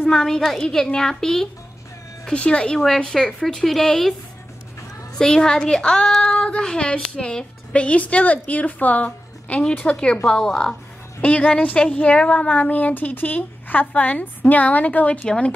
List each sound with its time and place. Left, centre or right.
0.1 s speech: centre
2.2 s speech: centre
5.1 s speech: centre
11.1 s speech: left